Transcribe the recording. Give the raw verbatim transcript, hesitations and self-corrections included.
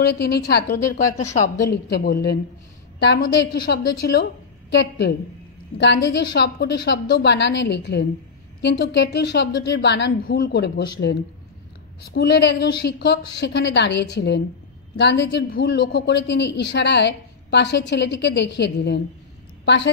করে তিনি ছাত্রদের কয়েকটা শব্দ লিখতে বললেন। তার মধ্যে একটি শব্দ ছিল কেটল। গান্ধীজির সবকটি শব্দ বানানে লিখলেন, কিন্তু কেটল শব্দটির বানান ভুল করে বসলেন। স্কুলের একজন শিক্ষক সেখানে দাঁড়িয়েছিলেন। গান্ধীজির ভুল লক্ষ্য করে তিনি ইশারায় পাশের ছেলেটিকে দেখিয়ে দিলেন। পাশের।